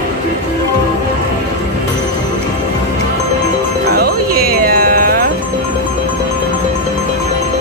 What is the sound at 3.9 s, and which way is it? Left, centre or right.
Music, right.